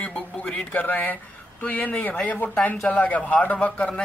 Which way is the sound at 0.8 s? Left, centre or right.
Left.